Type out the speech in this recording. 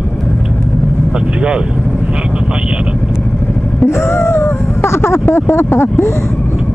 あ、違うよ。サードファイヤーだった。